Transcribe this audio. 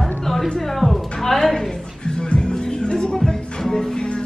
아직도 어리세요. 아예.